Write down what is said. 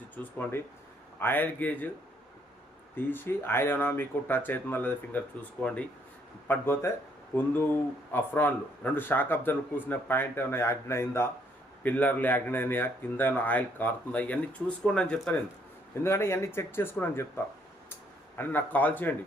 చూసుకోండి. Oil gauge తీసి oil ఏమైనా మీకు టచ్ అవుతుందా లేదా ఫింగర్ చూసుకోండి. పడిపోతే ముందు అఫ్రాన్లు రెండు షాక్ అబ్జర్లు కూసిన పాయింట్ ఏమైనా యాక్సిడెంట్ అయిందా, పిల్లర్లు యాక్సిడెంట్ అయినాయా, కింద ఏమైనా ఆయిల్ కారుతుందా, ఇవన్నీ చూసుకోండి అని చెప్తాను నేను. ఎందుకంటే ఇవన్నీ చెక్ చేసుకోండి అని చెప్తా. అంటే నాకు కాల్ చేయండి.